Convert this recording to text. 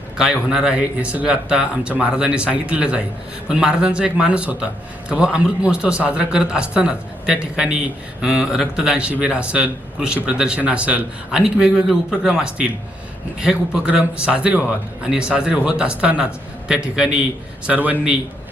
काय होणार आहे हे सगळं आत्ता आमच्या महाराजांनी सांगितलेलंच आहे. पण महाराजांचा एक मानस होता की बाबा अमृत महोत्सव साजरा करत असतानाच त्या ठिकाणी रक्तदान शिबिर असेल, कृषी प्रदर्शन असेल, अनेक वेगवेगळे उपक्रम असतील, हे उपक्रम साजरे व्हावेत आणि साजरे होत असतानाच त्या ठिकाणी सर्वांनी.